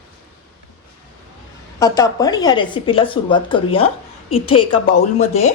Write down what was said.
आता आपण ह्या रेसिपीला सुरुवात करूया. इथे एका बाउलमध्ये.